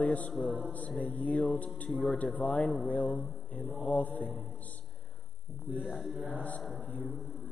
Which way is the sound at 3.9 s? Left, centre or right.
Left.